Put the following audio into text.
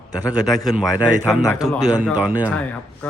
แต่ถ้าเกิดได้เคลื่อนไหวได้ทำหนักทุกเดือนต่อเนื่อง ใช่ครับก็